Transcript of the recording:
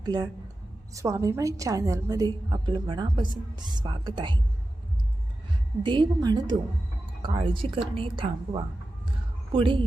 आपल्या स्वामीमाई चॅनलमध्ये आपलं मनापासून स्वागत आहे. देव म्हणतो, काळजी करणे थांबवा, पुढे.